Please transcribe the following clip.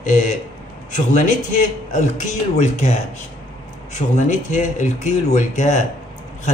شغلانتها القيل والكال، شغلانتها القيل والكال.